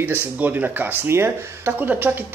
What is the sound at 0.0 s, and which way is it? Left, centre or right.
Speech, right.